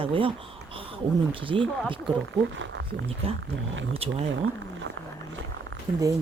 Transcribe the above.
고요. 오는 길이 미끄럽고 오니까 너무 좋아요. 근데.